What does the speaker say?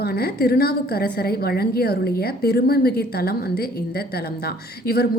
திருநாவுக்கரசரை வழங்கி அருளிய பெருமைமிகு தலம் வந்து இந்த தலம் தான். இவர்.